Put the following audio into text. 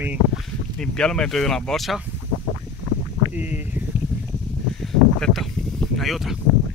Limpiarlo, me he traído unas bolsas y ya está, no hay otra.